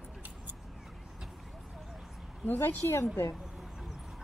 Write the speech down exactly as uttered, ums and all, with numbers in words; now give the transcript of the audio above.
Ну зачем ты?